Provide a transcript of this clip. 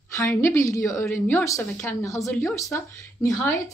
Her ne bilgiyi öğreniyorsa ve kendini hazırlıyorsa nihayet.